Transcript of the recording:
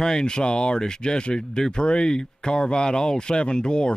Chainsaw artist Jesse Dupree carve out all seven dwarfs.